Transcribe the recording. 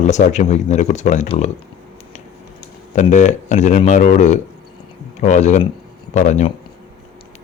സാക്ഷ്യം വഹിക്കുന്നതിനെക്കുറിച്ച് പറഞ്ഞിട്ടുള്ളത്. തന്റെ അനുചരന്മാരോട് പ്രവാചകൻ പറഞ്ഞു.